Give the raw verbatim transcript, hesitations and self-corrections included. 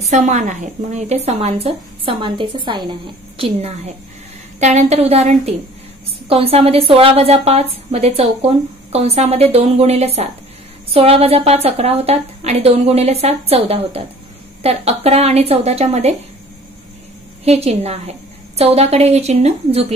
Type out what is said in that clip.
समान आहेत, म्हणून इथे समानचं समानतेचं साईन आहे, चिन्ह आहे. त्यानंतर उदाहरण तीन, कंसामध्ये सोळा वजा पाच मध्ये चौकोन, कंसामध्ये दोन गुणिले सात. सोळा वजा पाच अकरा होतात आणि दोन गुणिले सात चौदा होतात. तर अकरा आणि चौदाच्या मध्ये हे चिन्ह आहे, चौदाकडे हे चिन्ह झुकले.